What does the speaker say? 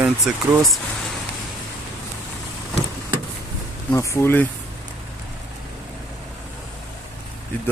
C-Cross на фулі.